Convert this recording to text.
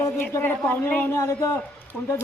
तुमच्याकडे पाहुणे वाहुणे आले तर कोणत्या?